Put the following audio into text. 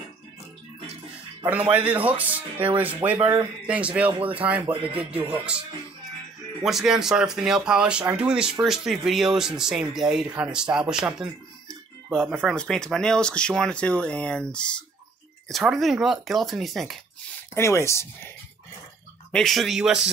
I don't know why they did hooks. There was way better things available at the time, but they did do hooks. Once again, sorry for the nail polish. I'm doing these first three videos in the same day to kind of establish something. But my friend was painting my nails because she wanted to, and it's harder to get off than you think. Anyways, make sure the U.S. is